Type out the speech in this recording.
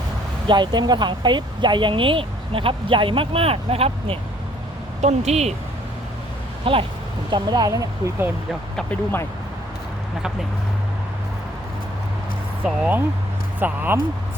ใหญ่เต็มกระถางปี๊บใหญ่อย่างนี้นะครับ ใหญ่มากๆนะครับเนี่ย ต้นที่ เท่าไหร่ผมจำไม่ได้แล้วเนี่ยคุยเพลินเดี๋ยวกลับไปดูใหม่ นะครับเนี่ย 2 3